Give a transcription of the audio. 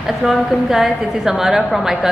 Assalamualaikum guys, this is Amara from Aika.